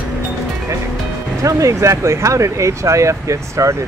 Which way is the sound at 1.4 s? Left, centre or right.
Right.